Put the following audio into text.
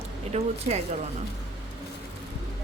এটা হচ্ছে 11 আনা।